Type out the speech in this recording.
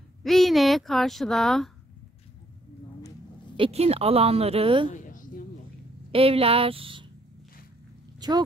Ve yine karşıda ekin alanları, evler. Çok.